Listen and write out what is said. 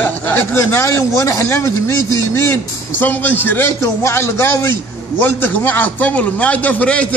قلت له نايم وأنا حلمت ميت يمين وصمغ شريته ومع القاضي ولدك مع الطبل ما دفريته.